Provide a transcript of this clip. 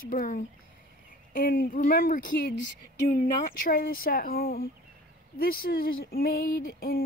Burn. And remember, kids, do not try this at home. This is made in